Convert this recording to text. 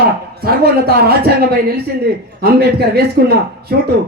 సర్వోన్నత రాజ్యాంగమై నిలిచింది అంబేద్కర్ వేసుకున్న షూటు.